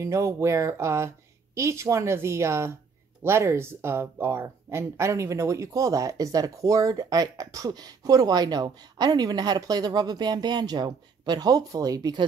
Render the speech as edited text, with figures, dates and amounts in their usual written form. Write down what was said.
You know where each one of the letters are. And I don't even know what you call that. Is that a chord? What do I know? I don't even know how to play the Rubberband banjo. But hopefully, because